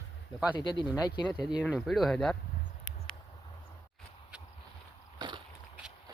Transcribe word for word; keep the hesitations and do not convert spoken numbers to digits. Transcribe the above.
એટલે પાછી તે દીની નાખી નથી, હજી એમને પડ્યો છે દાર.